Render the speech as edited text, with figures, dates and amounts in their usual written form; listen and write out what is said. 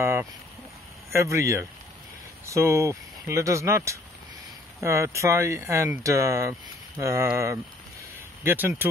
every year. So let us not try and get into